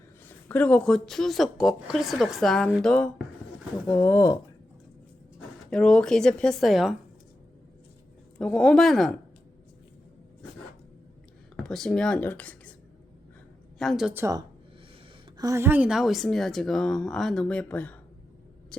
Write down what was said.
그리고 그 추석꽃 크리스독삼도 요거 요렇게 이제 폈어요. 요거 5만원. 보시면 이렇게 생겼습니다. 향 좋죠? 아, 향이 나고 있습니다 지금. 아, 너무 예뻐요.